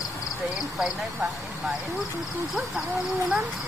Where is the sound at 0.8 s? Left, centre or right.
Centre.